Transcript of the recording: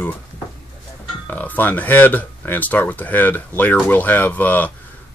Find the head and start with the head. Later we'll have